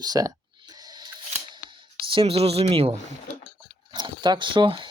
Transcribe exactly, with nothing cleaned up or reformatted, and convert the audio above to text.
Все. З цим зрозуміло. Так що.